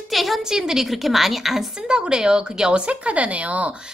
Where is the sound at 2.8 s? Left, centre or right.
Right.